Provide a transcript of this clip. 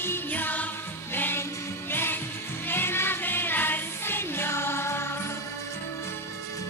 Niño, ven, ven, ven a ver al Señor.